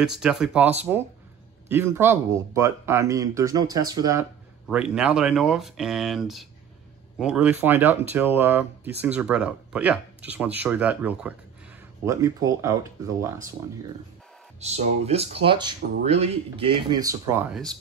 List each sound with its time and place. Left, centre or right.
0.0 s speech: centre
14.6 s speech: right; by 17.7 s centre